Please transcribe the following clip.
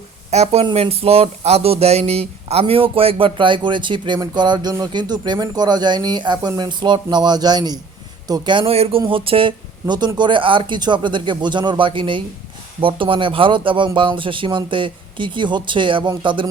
Appointment slot আদৌ দেয়নি। আমিও কয়েকবার ট্রাই করেছি পেমেন্ট করার জন্য, কিন্তু পেমেন্ট করা যায়নি, অ্যাপয়েন্টমেন্ট স্লট নেওয়া যায়নি। তো কেন এরকম হচ্ছে, নতুন করে আর কিছু আপনাদেরকে বোঝানোর বাকি নেই। বর্তমানে ভারত এবং বাংলাদেশের সীমান্তে কি কি হচ্ছে এবং তাদের।